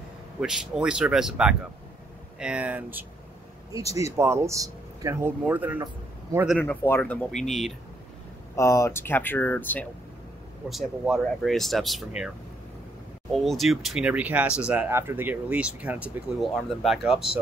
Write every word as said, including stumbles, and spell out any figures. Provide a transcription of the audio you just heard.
which only serve as a backup. And each of these bottles can hold more than enough, more than enough water than what we need uh, to capture sam- or sample water at various steps from here. What we'll do between every cast is that after they get released, we kind of typically will arm them back up. So.